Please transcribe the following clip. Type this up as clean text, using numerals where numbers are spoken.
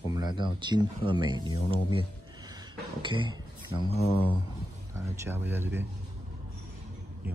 我们来到金鹤美牛肉面，OK，然后它的价位在这边。牛。